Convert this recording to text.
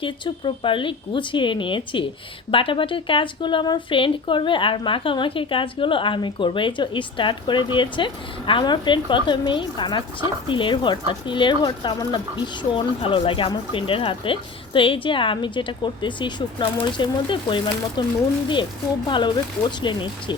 কিছু প্রপারলি গুছিয়ে নিয়েছি। বাটাবাটির কাজগুলো আমার ফ্রেন্ড করবে আর মাখামাখির কাজগুলো আমি করবো। এই যে স্টার্ট করে দিয়েছে আমার ফ্রেন্ড। প্রথমেই বানাচ্ছে তিলের ভর্তা। তিলের ভর্তা আমার না ভীষণ ভালো লাগে আমার ফ্রেন্ডের হাতে। তো এই যে আমি যেটা করতেছি, শুকনো মরিচের মধ্যে পরিমাণ মতো নুন দিয়ে খুব ভালোভাবে কচলে নিচ্ছি।